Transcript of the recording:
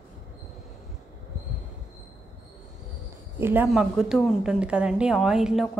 ఇలా మగ్గుతూ ఉంటుంది కదండి ఆయిల్లో.